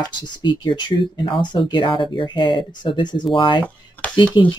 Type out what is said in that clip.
To speak your truth and also get out of your head. So this is why seeking